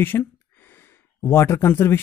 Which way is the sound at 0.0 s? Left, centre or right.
Left.